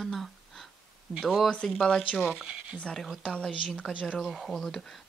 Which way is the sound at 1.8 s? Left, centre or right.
Centre.